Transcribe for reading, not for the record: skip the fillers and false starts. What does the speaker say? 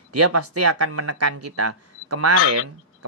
Dia pasti akan menekan kita. Kemarin.